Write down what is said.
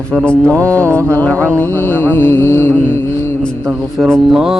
الله العظيم، أستغفر الله.